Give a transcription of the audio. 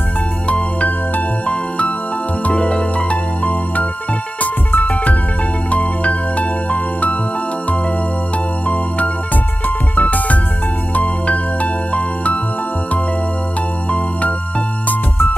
(no speech)